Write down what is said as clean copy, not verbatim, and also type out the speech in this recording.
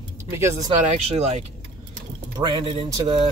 Because it's not actually like branded into the